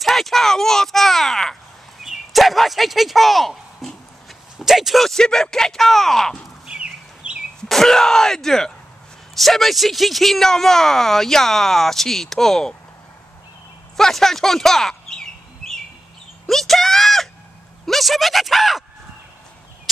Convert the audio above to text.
Take our water! Blood! Nama ya shito. Mika! Nashamadata!